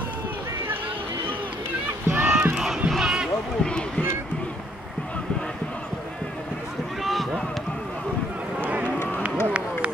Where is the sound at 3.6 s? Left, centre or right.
Centre.